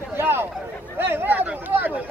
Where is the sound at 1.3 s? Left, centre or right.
Right.